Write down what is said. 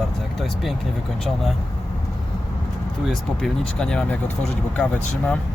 Bardzo, jak to jest pięknie wykończone. Tu jest popielniczka, nie mam jak otworzyć, bo kawę trzymam.